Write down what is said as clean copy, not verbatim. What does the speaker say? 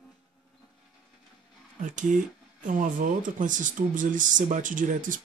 Aqui é uma volta com esses tubos ali, se você bate direto.